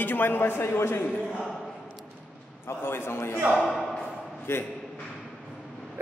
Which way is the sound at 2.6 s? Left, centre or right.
Left.